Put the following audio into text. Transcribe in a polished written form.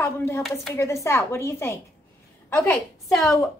Problem to help us figure this out. What do you think? Okay, so